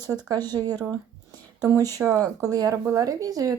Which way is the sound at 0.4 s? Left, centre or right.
Right.